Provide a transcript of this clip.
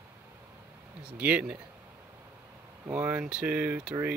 It's getting it. 1, 2, 3,